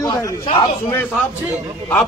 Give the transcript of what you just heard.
आप सुने साहब, आप।